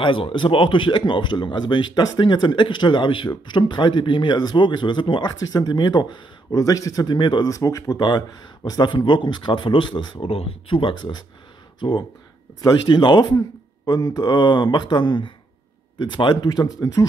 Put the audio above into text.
Also, ist aber auch durch die Eckenaufstellung. Also wenn ich das Ding jetzt in die Ecke stelle, habe ich bestimmt 3 dB mehr. Also es ist wirklich so, das sind nur 80 cm oder 60 cm, es ist wirklich brutal, was da für ein Wirkungsgradverlust ist oder Zuwachs ist. So, jetzt lasse ich den laufen und mache dann den zweiten durch dann.